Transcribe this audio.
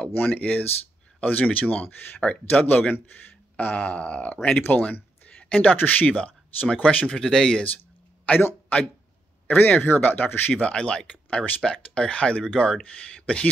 One is, oh, this is going to be too long. All right, Doug Logan, Randy Pullen, and Dr. Shiva. So my question for today is, everything I hear about Dr. Shiva, I like, I respect, I highly regard, but he